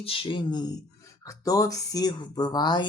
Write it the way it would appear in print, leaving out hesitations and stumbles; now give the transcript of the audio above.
Чи ні? Хто всіх вбиває?